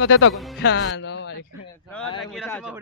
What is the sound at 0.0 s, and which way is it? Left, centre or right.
Speech, left.